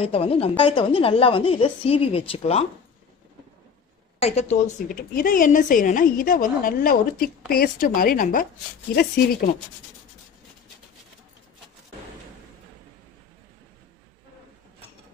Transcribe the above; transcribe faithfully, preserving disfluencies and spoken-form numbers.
வெங்காயத்தை வந்து நம்ம வெங்காயத்தை வந்து நல்லா வந்து இதை சீவி வச்சுக்கலாம். வெங்காயத்தை தோல் சீவிட்டோம். இதை என்ன செய்யணும்னா இதை வந்து நல்லா ஒரு திக் பேஸ்ட்டு மாதிரி நம்ம இதை சீவிக்கணும்.